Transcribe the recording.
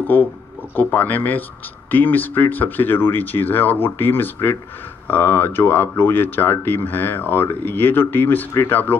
को पाने में टीम स्पिरिट सबसे ज़रूरी चीज़ है और वो टीम स्पिरिट जो आप लोग ये चार टीम हैं और ये जो टीम स्पिरिट आप लोग।